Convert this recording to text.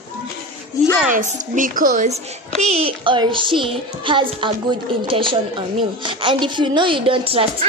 Yes, because he or she has a good intention on you. And if you know you don't trust